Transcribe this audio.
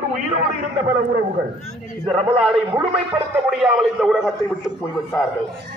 உயிரோடு இருந்த பல உறவுகள் இந்த ரமலானை முழுமைப்படுத்த முடியாமல் இந்த உலகத்தை விட்டு போய்விட்டார்கள்.